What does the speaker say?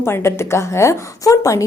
பண்றதுக்காக ஃபோன் பண்ணி.